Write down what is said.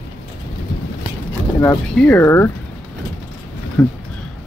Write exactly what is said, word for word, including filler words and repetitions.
And up here,